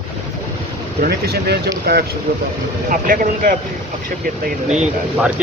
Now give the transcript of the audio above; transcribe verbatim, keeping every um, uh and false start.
प्रणिती शिंदे यांच्यावर काय आक्षेप होता? आपल्याकडून काय आक्षेप घेतला गेला? आणि भारतीय.